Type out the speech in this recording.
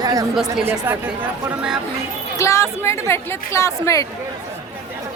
घेऊन बसलेले असतात ते. क्लासमेट भेटलेत, क्लासमेट.